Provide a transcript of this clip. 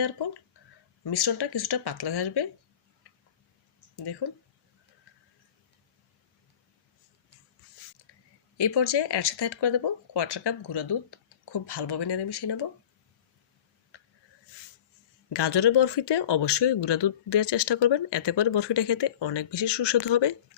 দেওয়ার পর মিশ্রণটা কিছুটা পাতলা হয়ে আসবে। দেখুন, এই পর্যায়ে এর সাথে অ্যাড করে দেবো 1/4 কাপ গুঁড়া দুধ। খুব ভালোভাবে নেড়ে মিশিয়ে নেব। গাজরের বরফিতে অবশ্যই গুঁড়া দুধ দেওয়ার চেষ্টা করবেন, এতে করে বরফিটা খেতে অনেক বেশি সুস্বাদু হবে।